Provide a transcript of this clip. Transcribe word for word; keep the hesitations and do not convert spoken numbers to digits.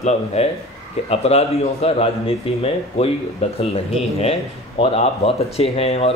मतलब है कि अपराधियों का राजनीति में कोई दखल नहीं है और आप बहुत अच्छे हैं और।